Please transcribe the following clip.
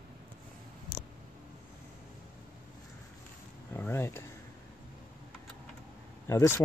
All right. Now this